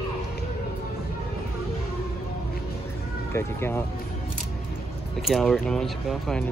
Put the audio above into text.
Like you can't work no much, you can't find.